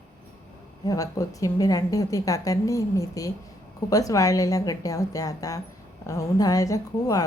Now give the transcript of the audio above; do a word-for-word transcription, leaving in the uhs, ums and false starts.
तेव्हा कोथिंबीर आणली होती काकांनी, मी ती खूपच वाळलेल्या गड्ड्या होत्या. आता उन्हाळ्याच्या खूप वाळ.